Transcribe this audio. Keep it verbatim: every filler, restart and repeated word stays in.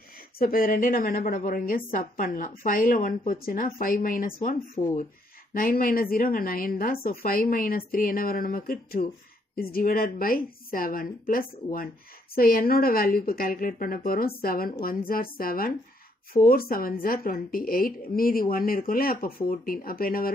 So இப்போ இது ரெண்டையும் நம்ம என்ன பண்ண போகிறோம் இங்கே சப் பண்ணலாம் ஃபைவ்ல ஒன் போச்சுன்னா five minus one four nine minus zero இங்கே நைன் தான் so five minus three என்ன வரும் நமக்கு two is divided by seven plus one so என்னோட வேல்யூ இப்போ கால்குலேட் பண்ண போகிறோம் seven one are seven four seven are twenty eight மீதி ஒன் இருக்கும்ல அப்போ ஃபோர்டீன் அப்போ என்ன வரும்?